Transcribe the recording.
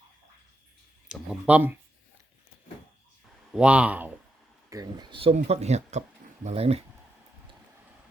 ปั๊มปั๊มปั๊ม ว้าว แก๋งส้มผักเหียกครับ มาแลงนี่